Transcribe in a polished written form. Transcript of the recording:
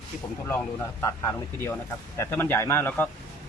ที่ผมทดลองดูนะครับตัดผ่าลงไปทีเดียวนะครับ แต่ถ้ามันใหญ่มากเราก็